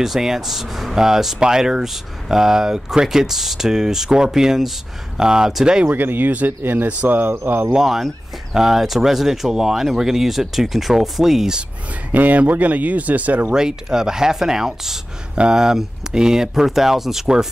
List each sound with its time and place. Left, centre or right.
0.0 s speech: centre
5.9 s speech: right
7.8 s speech: centre
12.1 s speech: right
13.5 s speech: centre